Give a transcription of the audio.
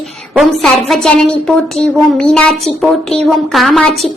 ஓம் சர்வஜனனி போற்றி, ஓம் மீனாட்சி போற்றி, ஓம் காமாட்சி.